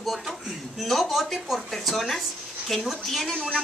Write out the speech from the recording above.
Voto, no vote por personas que no tienen una